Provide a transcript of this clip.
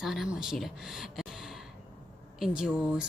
စာတမ်းမှာရှိတယ် NGO။